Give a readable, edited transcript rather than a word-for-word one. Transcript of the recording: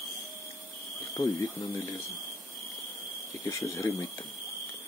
Ніхто в вікна не лізе. Тільки щось гримить там.